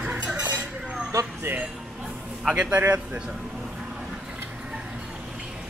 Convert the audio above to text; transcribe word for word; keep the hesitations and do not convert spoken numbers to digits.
どっち？揚げてるやつでしょ。